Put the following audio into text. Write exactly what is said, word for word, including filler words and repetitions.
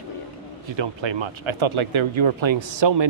You don't play much. I thought like there you were playing so many.